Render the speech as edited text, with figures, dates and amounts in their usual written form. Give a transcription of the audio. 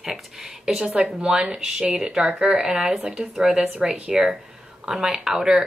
Picked. It's just like one shade darker, and I just like to throw this right here on my outer